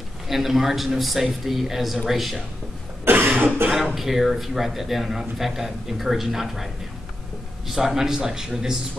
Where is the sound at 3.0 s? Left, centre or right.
Right.